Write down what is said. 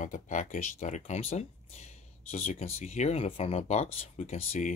The package that it comes in. So as you can see here in the front of the box, we can see